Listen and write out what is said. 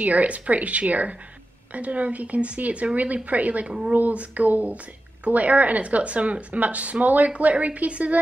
It's pretty sheer. I don't know if you can see, it's a really pretty like rose gold glitter, and it's got some much smaller glittery pieces in.